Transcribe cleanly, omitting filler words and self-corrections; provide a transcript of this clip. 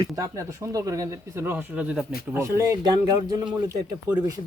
কিন্তু আপনি এত সুন্দর করে গান, পিছনের রহস্যটা যদি আপনি একটু বলতেন। আসলে গান গাওয়ার জন্য মূলত একটা পরিবেশের।